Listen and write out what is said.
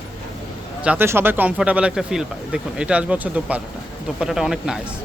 যাতে সবাই কমফোর্টেবল একটা ফিল পায়। দেখুন, এটা আসবে হচ্ছে দোপাট্টাটা, দোপাট্টাটা অনেক নাইস।